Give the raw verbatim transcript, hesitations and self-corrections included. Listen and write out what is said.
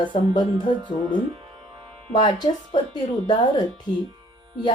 संबंध जोडून वाचस्पतिरुदारथी. या.